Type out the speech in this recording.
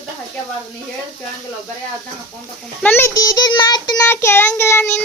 ಹಾಕ್ಯಬಾರ್ದು, ನೀ ಹೇಳಿದ್ ಕೇಳಂಗಿಲ್ಲ, ಬರೇ ಅದನ್ನ ಹಾಕೊಂತ ಕುಂತ. ಮಮ್ಮಿ, ದೀದಿದ್ ಮಾತು ನಾ ಕೇಳಂಗಿಲ್ಲ. ನೀನ್.